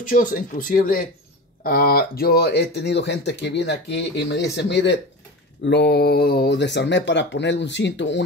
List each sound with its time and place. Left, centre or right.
0.1 s speech: left